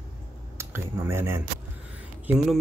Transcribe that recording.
Okay, mamaya na yan. Yung